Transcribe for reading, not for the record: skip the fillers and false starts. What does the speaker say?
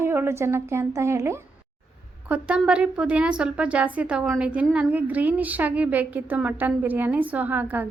7 ಜನಕ್ಕೆ ಅಂತ ಹೇಳಿ. ಕೊತ್ತಂಬರಿ, ಪುದೀನ ಸ್ವಲ್ಪ ಜಾಸ್ತಿ ತೊಗೊಂಡಿದ್ದೀನಿ. ನನಗೆ ಗ್ರೀನಿಶ್ ಆಗಿ ಬೇಕಿತ್ತು ಮಟನ್ ಬಿರಿಯಾನಿ, ಸೊ ಹಾಗಾಗಿ.